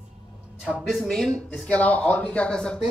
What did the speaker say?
26 मील, इसके अलावा और भी क्या कह सकते हैं?